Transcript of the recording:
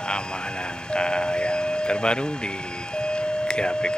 Makna yang terbaru di GAPK.